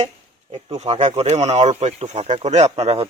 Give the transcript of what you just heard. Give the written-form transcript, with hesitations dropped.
একটু ফাঁকা করে, মানে অল্প একটু ফাঁকা করে আপনারা।